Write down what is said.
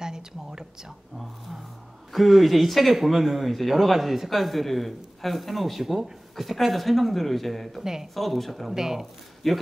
좀 어렵죠. 그 이제 이 책에 보면은 이제 여러 가지 색깔들을 해놓으시고 그 색깔들 설명들을 이제 써 놓으셨더라고요. 네. 이렇게.